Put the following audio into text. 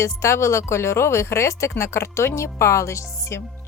Ставила кольоровий хрестик на картонній паличці.